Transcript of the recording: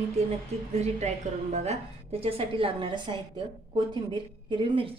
ते नक्की घरी ट्राय करून बघा. त्याच्यासाठी लागणारं साहित्य: कोथिंबीर, हिरवी मिरची.